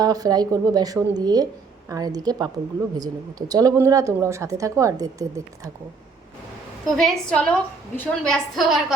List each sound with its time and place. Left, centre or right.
0.0 s speech: centre
6.8 s a woman's voice: centre